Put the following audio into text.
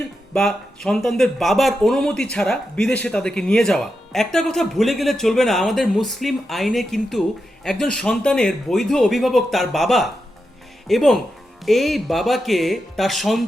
বা সন্তানদের বাবার অনুমতি ছাড়া বিদেশে তাদেরকে নিয়ে যাওয়া। একটা কথা ভুলে গেলে চলবে না, আমাদের মুসলিম আইনে কিন্তু একজন সন্তানের বৈধ অভিভাবক তার বাবা, এবং এই বাবাকে তার